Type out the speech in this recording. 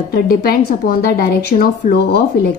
Depends upon the direction of flow of electricity.